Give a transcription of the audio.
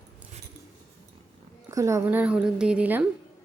লবণ আর হলুদ দিয়ে দিলাম।